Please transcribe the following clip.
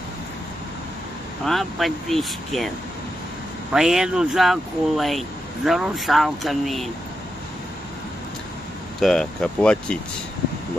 А, подписчики, поеду за акулой, за русалками. Так, оплатить.